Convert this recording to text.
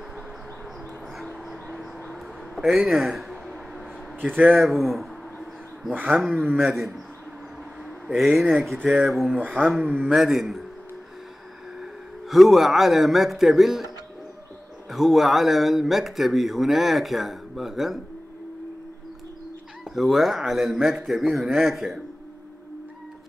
Eyne kitabu Muhammedin? Eyne kitabu Muhammedin? Huve ala mektebi hunâke. Bakın. Huve alel mektebi hünâke.